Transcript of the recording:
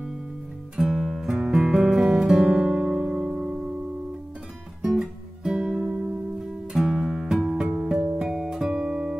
(no speech)